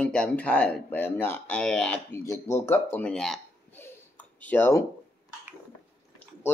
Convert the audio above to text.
Think I'm tired, but I'm not. I actually just woke up from a nap. So,